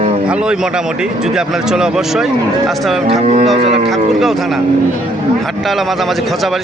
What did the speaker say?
ভালোই মোটামুটি। যদি আপনাদের চলে অবশ্যই আসতে হবে ঠাকুরগাঁও জেলা, ঠাকুরগাঁও থানা, হাটটা হলো মাঝামাঝি খোঁচাবাড়ি।